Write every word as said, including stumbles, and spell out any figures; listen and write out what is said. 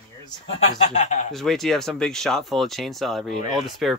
Years. Just, just wait till you have some big shop full of chainsaw every and all the Oh, yeah. spare.